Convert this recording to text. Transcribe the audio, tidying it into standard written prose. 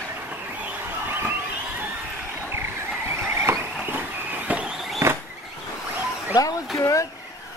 That was good.